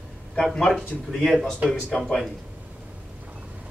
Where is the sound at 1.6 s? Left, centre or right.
Right.